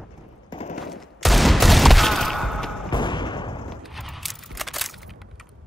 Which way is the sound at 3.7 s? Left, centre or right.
Centre.